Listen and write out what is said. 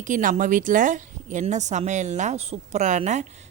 இன்றைக்கி நம்ம வீட்டில் என்ன சமையல்னால் சூப்பரான